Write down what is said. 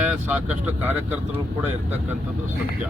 ಸಾಕಷ್ಟು ಕಾರ್ಯಕರ್ತರು ಕೂಡ ಇರ್ತಕ್ಕಂಥದ್ದು ಸತ್ಯ.